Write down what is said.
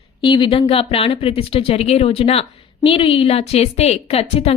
ఈ విధంగా ప్రాణప్రతిష్ఠ జరిగే రోజున మీరు ఇలా చేస్తే ఖచ్చితంగా.